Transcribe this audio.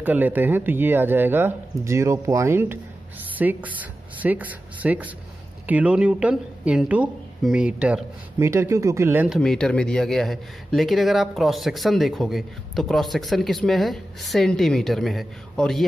कर लेते हैं तो ये आ जाएगा 0.666 kilo newton into metre. Metre क्यों? क्योंकि लेंथ मीटर में दिया गया है। लेकिन अगर आप क्रॉस सेक्शन देखोगे तो क्रॉस सेक्शन किस में है? सेंटीमीटर में है। और ये